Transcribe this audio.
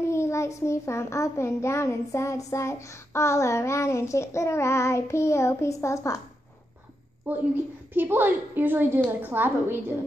He likes me from up and down and side to side, all around and shake little right. P-O-P spells pop. Well, people usually do the clap, but we do the